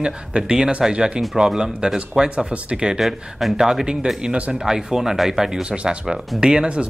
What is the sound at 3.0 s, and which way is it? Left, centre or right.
Speech, centre.